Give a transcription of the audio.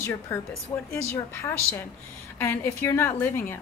Your purpose? What is your passion? And if you're not living it,